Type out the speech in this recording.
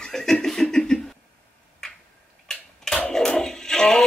Oh.